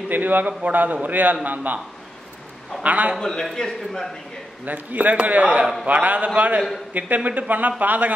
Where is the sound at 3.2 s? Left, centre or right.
Centre.